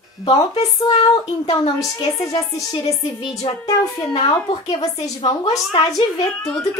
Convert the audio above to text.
Bom, pessoal, então não esqueça de assistir esse vídeo até o final, porque vocês vão gostar de ver tudo que